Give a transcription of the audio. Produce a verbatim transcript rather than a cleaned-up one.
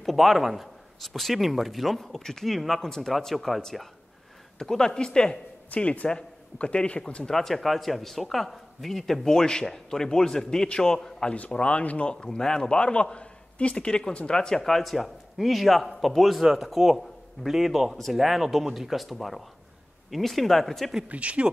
Pobarvan s posebnim barvilom, občutljivim na koncentracijo kalcija. Tako da tiste celice, v katerih je koncentracija kalcija visoka, vidite boljše, torej bolj z rdečo ali z oranžno, rumeno barvo, tiste, kjer je koncentracija kalcija nižja, pa bolj z tako bledo, zeleno do modrikasto barvo. In mislim, da je precej prepričljivo.